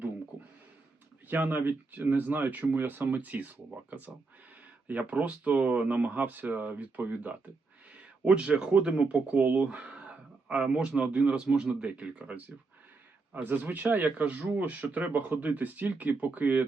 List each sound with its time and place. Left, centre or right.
1.3 s speech: right